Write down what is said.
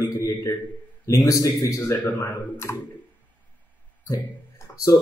Created, linguistic features that were manually created. Okay. So